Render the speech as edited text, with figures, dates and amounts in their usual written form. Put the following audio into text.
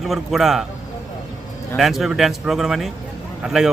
వరకు కూడా dance baby dance programme అని, అట్లాగే.